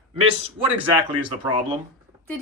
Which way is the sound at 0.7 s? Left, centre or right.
Centre.